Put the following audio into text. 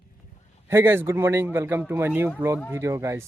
Hey guys, good morning, welcome to my new blog video guys.